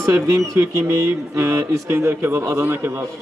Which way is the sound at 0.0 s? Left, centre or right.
Right.